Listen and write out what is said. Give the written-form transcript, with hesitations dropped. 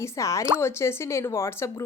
ఈ శారీ వచ్చేసి నేను వాట్సాప్ గ్రూప్.